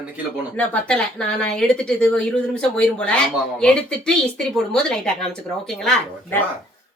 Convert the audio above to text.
கீழே போகணும். இன்னும் பத்தல. நான் எடுத்துட்டு இது 20 நிமிஷம் போயிரும் போல. ஆமா ஆமா. எடுத்துட்டு இஸ்திரி போடும்போது லைட்டா காமிச்சுக்கிறோம். ஓகேங்களா? ஓகேவா?